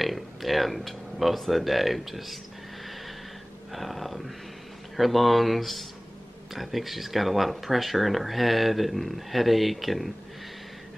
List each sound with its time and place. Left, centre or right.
0.0 s speech: centre
3.7 s speech: centre